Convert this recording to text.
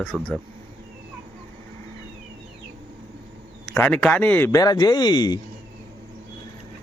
చూద్దాం. కానీ కానీ బేరం చేయి.